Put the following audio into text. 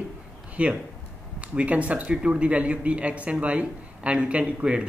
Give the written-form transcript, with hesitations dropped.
Here we can substitute the value of the x and y and we can equate.